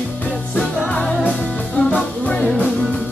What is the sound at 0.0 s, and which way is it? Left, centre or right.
Music, left.